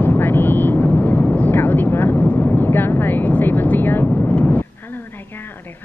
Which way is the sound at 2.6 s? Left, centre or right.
Left.